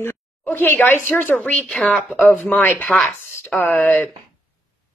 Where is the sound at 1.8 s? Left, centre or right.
Left.